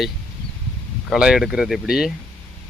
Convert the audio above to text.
களை எடுக்கிறது எப்படி?